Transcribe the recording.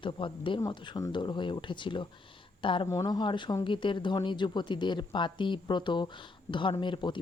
পদ্মের মতো সুন্দর হয়ে উঠেছিল। তার মনোহর সঙ্গীতের ধ্বনি যুবতীদের পাতিব্রত ধর্মের প্রতি।